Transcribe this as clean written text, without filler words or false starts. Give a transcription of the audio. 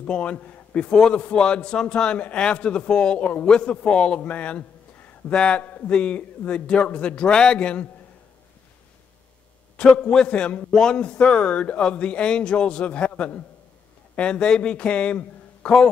Born, before the flood, sometime after the fall or with the fall of man, that the dragon took with him 1/3 of the angels of heaven, and they became